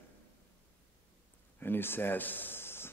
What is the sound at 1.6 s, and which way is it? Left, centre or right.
Speech, left.